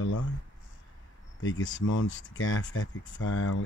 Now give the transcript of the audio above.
Biggest monster gaffe, epic fail,